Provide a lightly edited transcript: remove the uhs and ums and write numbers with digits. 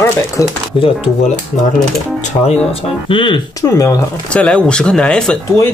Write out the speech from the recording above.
200克，有点多了，拿出来点尝一个，尝一个。就是棉花糖。再来50克奶粉，多一。